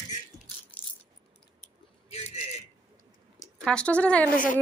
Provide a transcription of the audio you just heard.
First হয়েছে না second হয়েছে?